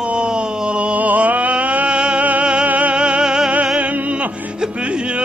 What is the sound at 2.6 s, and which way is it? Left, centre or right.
Music, right.